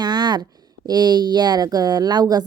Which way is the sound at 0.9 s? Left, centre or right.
Right.